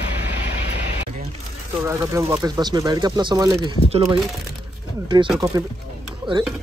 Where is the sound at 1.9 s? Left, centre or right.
Centre.